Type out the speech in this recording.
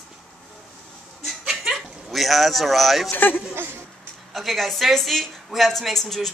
We has arrived. Okay guys, seriously, we have to make some Jewish.